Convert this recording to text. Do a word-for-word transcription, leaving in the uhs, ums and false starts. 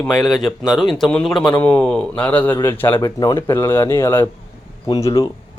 మైలుగా చెప్తున్నారు. ఇంతకుముందు కూడా మనము నాగరాజు గారి వీడియోలు చాలా పెట్టినామండి. పిల్లలు కానీ అలా పుంజులు.